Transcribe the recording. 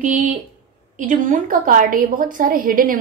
कि ये जो मून का कार्ड है ये बहुत सारे हिडन।